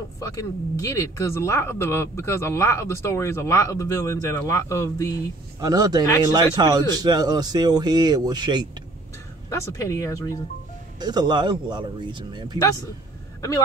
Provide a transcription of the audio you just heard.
Fucking get it, because a lot of the stories, a lot of the villains, and a lot of the another thing they ain't like how Cell head was shaped. That's a petty ass reason. It's a lot of reason, man. People. I mean,